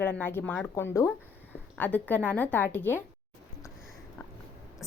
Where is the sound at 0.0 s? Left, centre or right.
Left.